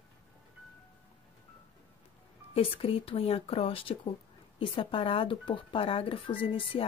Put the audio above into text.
Escrito em acróstico e separado por parágrafos iniciais.